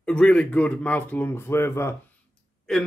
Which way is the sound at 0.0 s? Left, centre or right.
Centre.